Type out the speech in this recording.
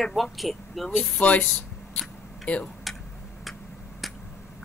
Rocket, you're risky. Voice. Ew.